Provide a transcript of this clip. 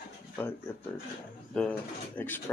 But if the expression.